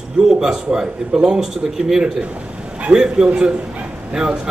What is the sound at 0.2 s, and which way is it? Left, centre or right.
Speech, centre.